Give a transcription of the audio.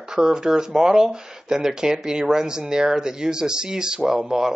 Curved Earth model, then there can't be any runs in there that use a sea swell model.